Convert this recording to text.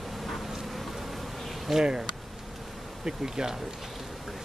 There. I think we got it.